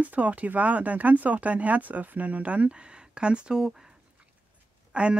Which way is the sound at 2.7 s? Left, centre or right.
Centre.